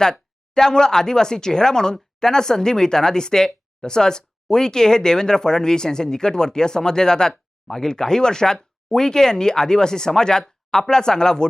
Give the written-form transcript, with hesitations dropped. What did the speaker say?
त्यामुळे आदिवासी चेहरा म्हणून त्यांना संधी मिळताना दिसते. तसंच उईके हे देवेंद्र फडणवीस यांचे निकटवर्तीय समजले जातात. मागील काही वर्षात उईके यांनी आदिवासी समाजात आपला चांगला वोट